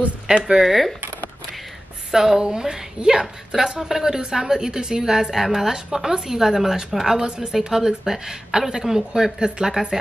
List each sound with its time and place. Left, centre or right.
0.4 s speech: centre
0.7 s speech: centre
2.0 s a woman's voice: centre